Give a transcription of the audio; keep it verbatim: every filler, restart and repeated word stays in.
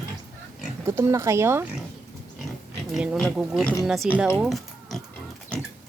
Gutom na kayo? Ayan oh, nagugutom na sila oh.